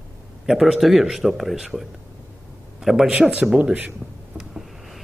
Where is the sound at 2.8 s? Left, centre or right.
Centre.